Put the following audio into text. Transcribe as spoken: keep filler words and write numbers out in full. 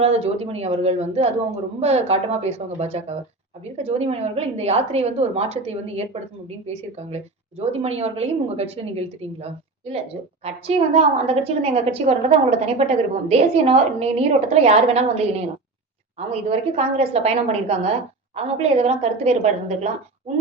ஜோதிமணி அவர்கள் வந்து அதுவும் அவங்க ரொம்ப காட்டமா பேசுவாங்க பாஜகவை. அப்படி இருக்க ஜோதிமணி அவர்கள் இந்த யாத்திரை வந்து ஒரு மாற்றத்தை வந்து ஏற்படுத்தும் அப்படின்னு பேசியிருக்காங்களே, ஜோதிமணி அவர்களையும் உங்க கட்சியில நீங்க இழுத்துட்டீங்களா? இல்ல, கட்சி வந்து அவங்க அந்த கட்சியிலேருந்து எங்க கட்சிக்கு வரன்றது அவங்களோட தனிப்பட்ட விருப்பம். தேசிய நோ நீரோட்டத்துல யார் வேணாலும் வந்து இணையலாம். அவங்க இது வரைக்கும் காங்கிரஸ்ல பயணம் பண்ணியிருக்காங்க. அவங்களுக்குள்ள எது வேணாலும் கருத்து வேறுபாடு இருந்திருக்கலாம்.